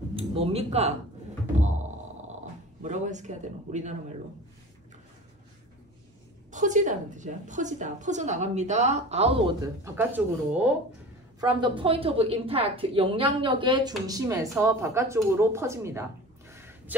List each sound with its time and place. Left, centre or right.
0.1 s speech: centre
1.6 s a sound: right
2.8 s a woman's voice: right
6.5 s a woman's voice: right; by 10.7 s centre
11.6 s a woman's voice: centre